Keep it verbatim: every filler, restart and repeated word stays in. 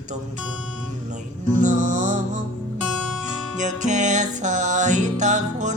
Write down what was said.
ต้องทนหน่อยน้อง อย่าแค่สายตาคน